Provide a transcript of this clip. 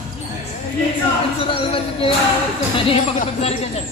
Hindi pa ko pagsari ka, sir.